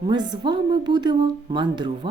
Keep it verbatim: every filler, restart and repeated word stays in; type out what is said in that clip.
Ми з вами будемо мандрувати.